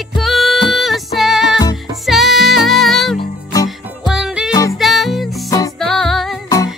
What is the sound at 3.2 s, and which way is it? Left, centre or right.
Music, centre.